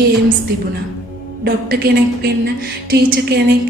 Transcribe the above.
ඒම්ස් තිබුණා. ඩොක්ටර් කෙනෙක් වෙන්න, ටීචර් කෙනෙක්.